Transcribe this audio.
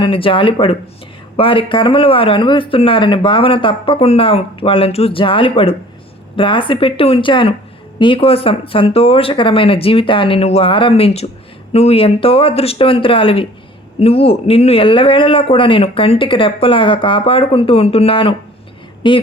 జాలిపడు. వారి కర్మలు వారు అనుభవిస్తున్నారనే భావన తప్పకుండా వాళ్ళని చూసి జాలిపడు. రాసి పెట్టి ఉంచాను నీకోసం సంతోషకరమైన జీవితాన్ని నువ్వు ఆరంభించు. నువ్వు ఎంతో అదృష్టవంతురాలివి. నిన్ను ఎల్లవేళలా కూడా నేను కంటికి రెప్పలాగా కాపాడుకుంటూ ఉంటున్నాను. నీ.